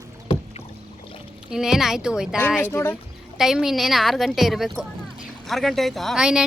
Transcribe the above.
ಇನ್ನೇನಾಯ್ತು, ಹೋಯ್ತಾ ಇದ್ದೀವಿ. ಟೈಮ್ ಇನ್ನೇನು 6 ಗಂಟೆ ಇರಬೇಕು. 6 ಗಂಟೆ ಆಯ್ತಾ? ಇನ್ನೇನು.